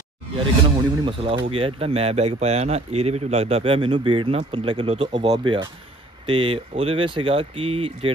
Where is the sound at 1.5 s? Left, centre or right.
Centre.